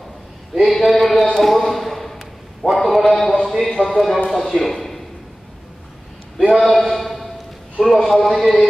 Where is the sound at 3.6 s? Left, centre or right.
Centre.